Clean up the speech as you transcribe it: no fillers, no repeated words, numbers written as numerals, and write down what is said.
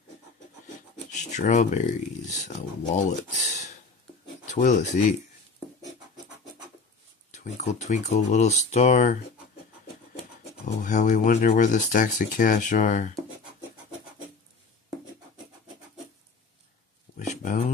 Strawberries, a wallet, toilet seat. Twinkle, twinkle, little star. Oh, how we wonder where the stacks of cash are. Wishbone.